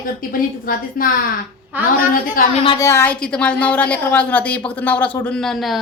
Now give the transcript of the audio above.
ती पण इथंच राहतेच ना. नवरा राहते का? मी माझ्या आईची तर माझा नवरा लेकर बाजून राहते, फक्त नवरा सोडून.